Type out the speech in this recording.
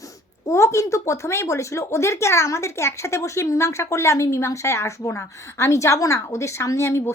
ও কিন্তু প্রথমেই বলেছিল ওদেরকে আর আমাদেরকে একসাথে বসিয়ে মীমাংসা করলে আমি মীমাংসায় আসবো না, আমি যাব না, ওদের সামনে আমি।